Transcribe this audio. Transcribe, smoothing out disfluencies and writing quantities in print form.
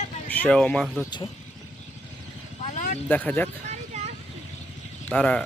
সেও মাছ ধরছে। দেখা যাক তারা।